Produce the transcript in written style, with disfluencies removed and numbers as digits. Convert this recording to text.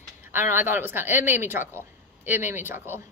I don't know, I thought it was kind of, it made me chuckle. It made me chuckle.